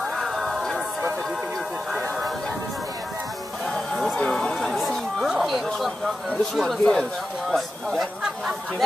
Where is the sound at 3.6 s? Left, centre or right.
Centre.